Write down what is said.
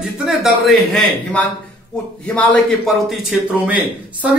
जितने दर्रे हैं हिमालय के पर्वतीय क्षेत्रों में सभी।